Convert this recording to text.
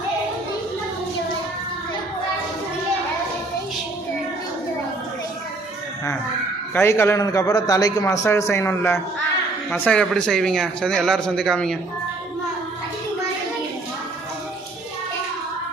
கை கழுவுனதுக்கப்புறம் தலைக்கு massage செய்யணும்ல. Massage எப்படி செய்வீங்க? சரி, எல்லோரும் சேர்ந்து காமிங்க.